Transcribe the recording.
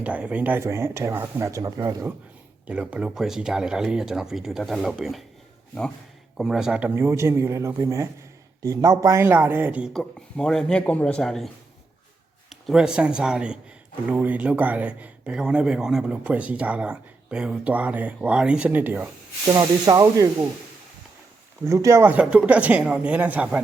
Type vane type ဆိုရင်အထဲမှာခုနကျွန်တော်ပြောသလိုဒီလိုဘယ်လိုဖွဲ့စည်းထားလဲဒါလေးတွေကျွန်တော်ဗီဒီယိုတက်တက်လုပ်ပေးမယ်နော်။ Compressor တစ်မျိုးချင်းမျိုးလေးလုပ်ပေးမယ်ဒီနောက်ပိုင်းလာတဲ့ဒီ model မြင့် compressor တွေသူတို့ရဲ့ sensor တွေဘယ်လိုတွေလောက်ကြတယ်ဘယ်ကောင်နဲ့ဘယ်ကောင်နဲ့ဘယ်လိုဖွဲ့စည်းထားတာဘယ်လိုသွားတယ် wiring စနစ်တွေရောကျွန်တော်ဒီစာအုပ်တွေကိုလူတယောက်ကဆိုတိုးတက်ချင်တော့အများနဲ့စာဖတ်။